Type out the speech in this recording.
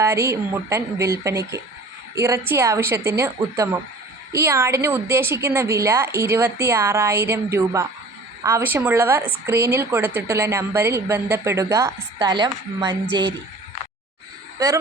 മുട്ടൻ വിൽപ്പനയ്ക്ക്. ഇറച്ചി ആവശ്യത്തിന് ഉത്തമം. ഈ ആടിന് ഉദ്ദേശിക്കുന്ന വില 26,000 രൂപ. ആവശ്യമുള്ളവർ സ്ക്രീനിൽ കൊടുത്തിട്ടുള്ള നമ്പറിൽ ബന്ധപ്പെടുക. സ്ഥലം മഞ്ചേരി. വെറും.